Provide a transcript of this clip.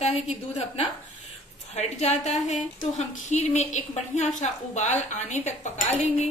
है कि दूध अपना फट जाता है। तो हम खीर में एक बढ़िया सा उबाल आने तक पका लेंगे।